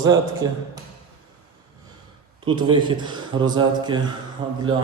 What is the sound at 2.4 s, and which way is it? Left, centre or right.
Speech, centre.